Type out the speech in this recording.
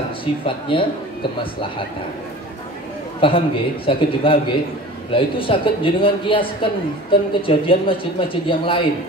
Sifatnya kemaslahatan. Paham nggih? Saged dipaham nggih? Lah, itu saged jenengan kiaskan ten kejadian masjid-masjid yang lain.